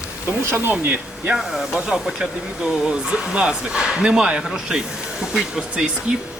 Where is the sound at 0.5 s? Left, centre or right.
Right.